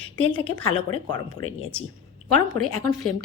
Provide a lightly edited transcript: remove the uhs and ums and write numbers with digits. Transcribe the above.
তেলটাকে ভালো করে গরম করে নিয়েছি। গরম করে এখন ফ্লেমটা